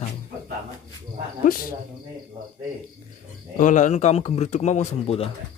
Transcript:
Bus. Oh, lah kamu gembruduk mau sempu ta?